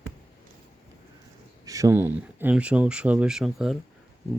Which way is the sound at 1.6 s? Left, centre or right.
Centre.